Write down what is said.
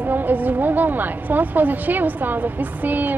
Eles divulgam mais. Pontos positivos são as oficinas.